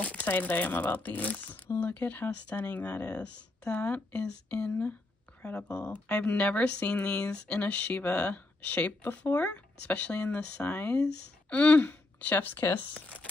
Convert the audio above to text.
Excited I am about these. Look at how stunning that is. That is incredible. I've never seen these in a Shiva shape before, especially in this size. Chef's kiss.